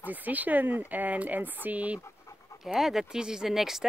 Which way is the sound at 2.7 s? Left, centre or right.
Centre.